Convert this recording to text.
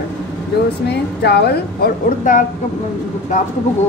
जो उसमें चावल और उड़द दाल को रात को भिगो।